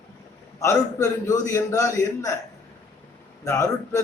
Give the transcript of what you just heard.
அருட்பெருஞ்சோதி என்றால் என்ன? இந்த